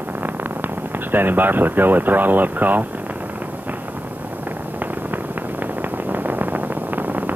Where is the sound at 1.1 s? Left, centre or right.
Right.